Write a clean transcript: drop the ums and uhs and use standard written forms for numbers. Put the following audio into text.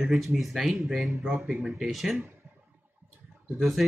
Aldrich Mees line, rain drop pigmentation. तो दोस्तों।